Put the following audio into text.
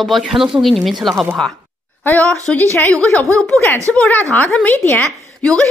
包全都送给你们吃了，好不好？哎呦，手机前有个小朋友不敢吃爆炸糖，他没点。有个。